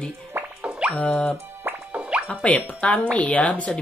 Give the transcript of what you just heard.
Apa ya, petani ya, bisa.